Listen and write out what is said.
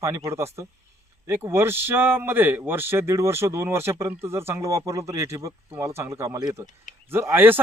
पाणी पडत असतं. एक वर्षामध्ये, वर्ष, 1.5 वर्ष, 2 वर्षापर्यंत जर चांगलं वापरलं तर हे ठिबक तुम्हाला चांगलं कामाला येतं. जर ISI.